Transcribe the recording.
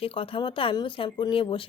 সেই কথা মতো আমিও শ্যাম্পু নিয়ে বসে।